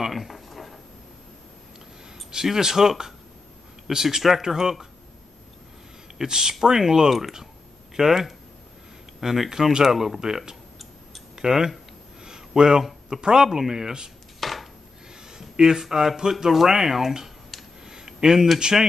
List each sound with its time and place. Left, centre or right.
0.0 s a sound: centre
2.3 s speech: centre
6.1 s speech: centre
12.3 s a sound: centre
13.1 s speech: centre
14.4 s chopping: centre
15.3 s speech: centre
17.8 s a sound: centre
18.6 s speech: centre